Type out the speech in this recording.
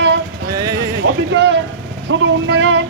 অতীতে শুধু উন্নয়ন।